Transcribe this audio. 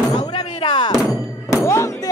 ఔరవీరా ఓం.